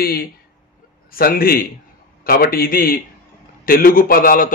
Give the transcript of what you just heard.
సంధి. కాబట్టి ఇది తెలుగు పదాలతో.